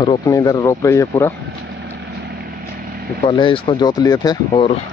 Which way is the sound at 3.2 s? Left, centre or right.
Left.